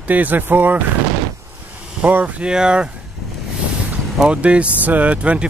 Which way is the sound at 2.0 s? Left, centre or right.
Right.